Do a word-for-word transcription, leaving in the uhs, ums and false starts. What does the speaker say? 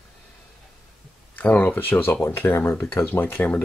I don't know if it shows up on camera because my camera